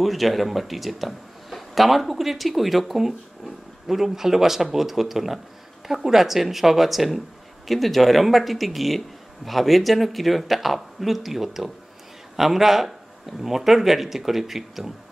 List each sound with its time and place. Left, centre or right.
0.0 s speech: centre